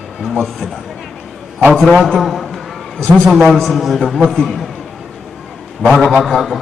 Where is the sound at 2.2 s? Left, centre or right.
Centre.